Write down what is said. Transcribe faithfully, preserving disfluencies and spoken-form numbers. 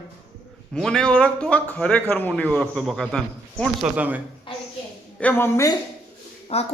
હું નહીં ઓળખતો, આ ખરેખર હું નહીં ઓળખતો બકા તને. કોણ છો તમે? એ મમ્મી, આ.